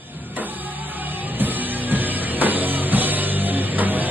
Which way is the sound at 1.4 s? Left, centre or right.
Right.